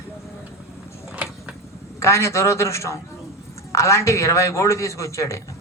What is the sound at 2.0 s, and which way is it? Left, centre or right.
A man's voice, left.